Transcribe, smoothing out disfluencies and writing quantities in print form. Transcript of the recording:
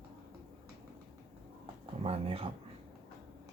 ประมาณนี้ครับ